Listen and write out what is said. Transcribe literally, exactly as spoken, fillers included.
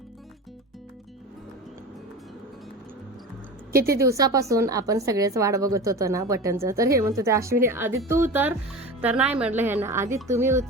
किती दिवसापासून आपण सगळेच वाट बघत होतो ना बटनचं. तर हे म्हणतो ते, अश्विनी आधी तू उतर. तर नाही म्हटलं ह्यांना, आधी तुम्ही.